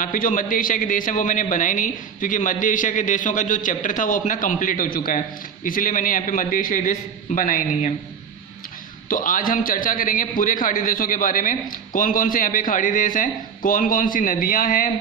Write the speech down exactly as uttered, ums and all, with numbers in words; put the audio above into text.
पे जो मध्य एशिया के देश हैं वो मैंने बनाए नहीं, क्योंकि मध्य एशिया के देशों का जो चैप्टर था वो अपना कंप्लीट हो चुका है, इसलिए मैंने यहाँ पे मध्य एशियाई देश बनाए नहीं है। तो आज हम चर्चा करेंगे पूरे खाड़ी देशों के बारे में, कौन कौन से यहाँ पे खाड़ी देश हैं, कौन कौन सी नदियाँ हैं।